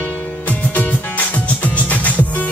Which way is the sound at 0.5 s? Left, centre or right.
Left.